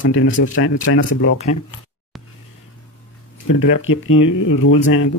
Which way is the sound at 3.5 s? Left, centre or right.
Left.